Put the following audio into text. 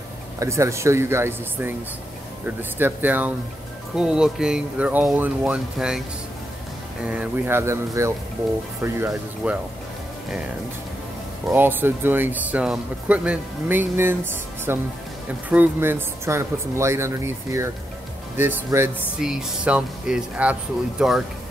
I just had to show you guys these things. They're the step down, cool looking. They're all in one tanks, and we have them available for you guys as well. And we're also doing some equipment maintenance, some improvements, trying to put some light underneath here. This Red Sea sump is absolutely dark.